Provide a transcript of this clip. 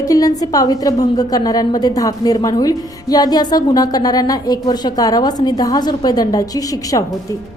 किल्ल्यांचे पावित्र्य भंग करणाऱ्यांमध्ये धाक निर्माण होईल. याआधी असा गुन्हा करणाऱ्यांना 1 वर्ष कारावास आणि 10,000 रुपये दंडाची शिक्षा होती.